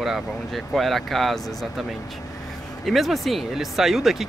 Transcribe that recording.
Morava, qual era a casa exatamente. E mesmo assim, ele saiu daqui.